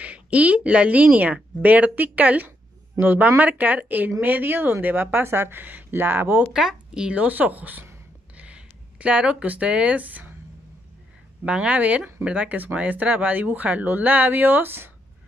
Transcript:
Y la línea vertical nos va a marcar el medio donde va a pasar la boca y los ojos. Claro que ustedes van a ver, ¿verdad? Que su maestra va a dibujar los labios,